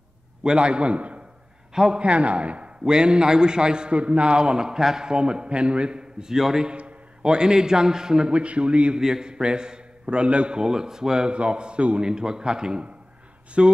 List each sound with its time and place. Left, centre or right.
0.4 s a man's voice: right
1.7 s a man's voice: centre
2.0 s a man's voice: right
2.8 s a man's voice: centre
8.3 s a man's voice: right
8.9 s a man's voice: centre
10.6 s a man's voice: centre
11.3 s a man's voice: right
12.1 s a man's voice: centre